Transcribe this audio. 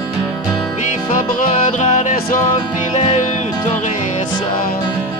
Vi förbrödrades och ville ut och resa.